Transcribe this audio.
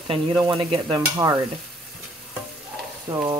And you don't want to get them hard. So.